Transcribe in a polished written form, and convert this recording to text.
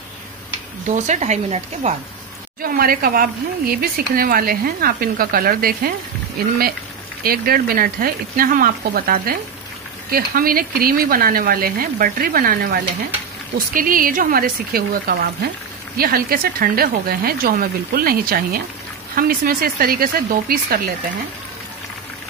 2 से 2.5 मिनट के बाद। जो हमारे कबाब हैं ये भी सीखने वाले हैं। आप इनका कलर देखें, इनमें 1-1.5 मिनट है। इतना हम आपको बता दें कि हम इन्हें क्रीमी बनाने वाले हैं, बटरी बनाने वाले हैं। उसके लिए ये जो हमारे सीखे हुए कबाब हैं ये हल्के से ठंडे हो गए हैं, जो हमें बिल्कुल नहीं चाहिए। हम इसमें से इस तरीके से 2 पीस कर लेते हैं।